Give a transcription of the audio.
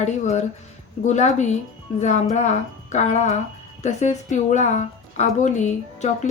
साडीवर गुलाबी, जांभळा, काळा तसेच पिवळा, अबोली, चॉकलेट.